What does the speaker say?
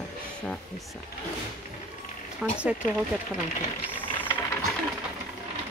Ça et ça. 37,95 €.